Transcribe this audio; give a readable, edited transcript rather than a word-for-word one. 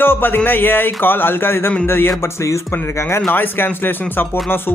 பார்த்தீங்கன்னா ஏஐ கால் அல்காரிதம் இந்த இயர்பட்ஸில் யூஸ் பண்ணிருக்காங்க. Noise cancellation சப்போர்ட்லாம்.